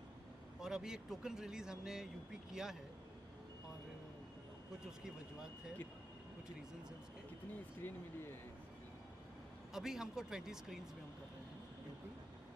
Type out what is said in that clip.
और अभी एक टोकन रिलीज़ हमने यूपी किया है और कुछ उसकी वजूहात है, कुछ रीजंस है उसके। कितनी स्क्रीन मिली है? अभी हमको 20 स्क्रीन्स में हम कर रहे हैं यूपी।